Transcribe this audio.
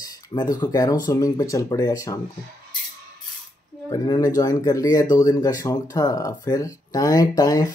मैं तो उसको कह रहा हूँ स्विमिंग पे चल पड़े यार शाम को, पर इन्होंने ज्वाइन कर लिया है। 2 दिन का शौक था, फिर टाएं टाएं।